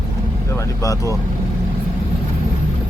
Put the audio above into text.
Bandi bato.